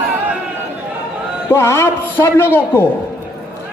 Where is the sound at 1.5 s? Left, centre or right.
Left.